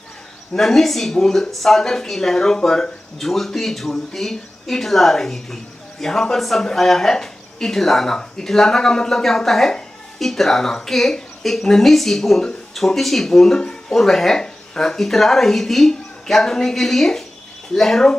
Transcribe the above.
नन्ही सी बूंद सागर की लहरों पर झूलती झूलती इठला रही थी। यहाँ पर शब्द आया है इठलाना। इठलाना का मतलब क्या होता है? इतराना। के एक नन्ही सी बूंद, छोटी सी बूंद, और वह इतरा रही थी क्या करने के लिए? लहरों।